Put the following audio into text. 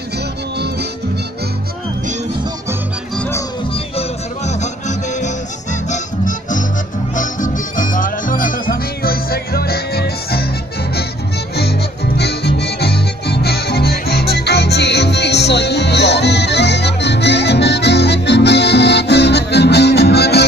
El super enganchado estilo de los hermanos Fernández. Para todos nuestros amigos y seguidores. HF Sonido.